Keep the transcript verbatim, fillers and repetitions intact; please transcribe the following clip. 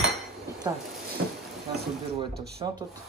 Так, сейчас уберу это все тут.